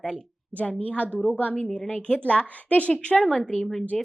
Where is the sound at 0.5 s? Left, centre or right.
Left.